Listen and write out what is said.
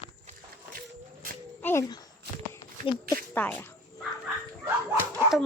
Ayan. Ligpit tayo. Ito.